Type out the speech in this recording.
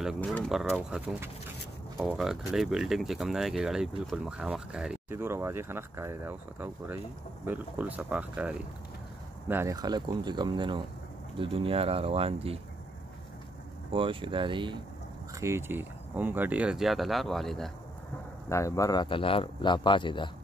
لږ نور هم بر راوختو او هغه ګړۍ بلډینګ چې کوم دی کې ګړۍ بالکل مخامخ ښکاري، چې دومره واضح نه ښکاري. دا اوس ورته وګورئ، بالکل صفا ښکاري. دا دی خلک هم چې کوم دی نو د دنیا را روان دي. پوه شو، دا دی خېژي هم که ډېره زیاته لار والې ده، دا دی بر راته لار لا پاتې ده.